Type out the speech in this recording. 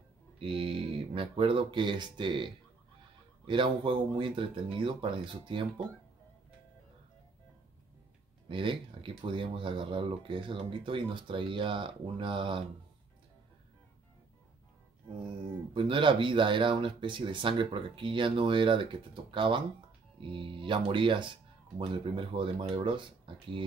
Y me acuerdo que este era un juego muy entretenido para en su tiempo. Miren, aquí podíamos agarrar lo que es el honguito y nos traía una... Pues no era vida, era una especie de sangre, porque aquí ya no era de que te tocaban y ya morías, como en el primer juego de Mario Bros. Aquí.